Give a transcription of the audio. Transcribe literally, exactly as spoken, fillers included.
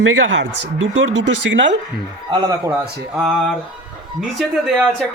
Megahertz, দুটোর দুটো signal আলাদা করা আছে। আর নিচেতে দেয়া আছে।